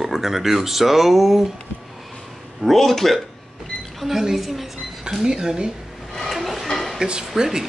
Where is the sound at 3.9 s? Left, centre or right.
Centre.